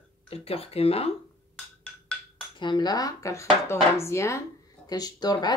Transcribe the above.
الكركمه كاملة، كنخلطوها مزيان، كنشدو 4.